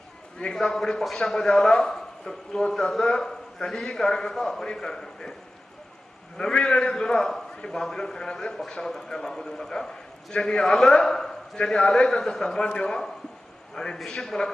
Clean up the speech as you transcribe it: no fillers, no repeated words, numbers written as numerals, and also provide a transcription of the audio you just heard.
एकदा कोणी पक्षामध्ये आला तर तो त्याचं त्यांनीही कार्यकर्ता, आपणही कार्यकर्ते. नवीन आणि जुना ही भानगड करण्यामध्ये पक्षाला धक्का लागू देऊ नका. ज्यांनी आले त्यांचा सन्मान ठेवा आणि निश्चित मला.